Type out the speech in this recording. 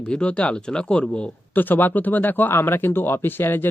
ভিডিওতে আলোচনা করব। তো সবার প্রথমে দেখো, আমরা কিন্তু অফিসিয়ালি যে